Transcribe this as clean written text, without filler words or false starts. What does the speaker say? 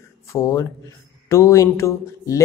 4, 2 into